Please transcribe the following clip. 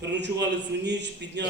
Переночували цю ніч, підняли.